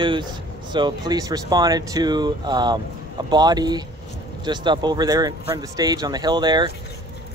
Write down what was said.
News. So police responded to a body just up over there in front of the stage on the hill there.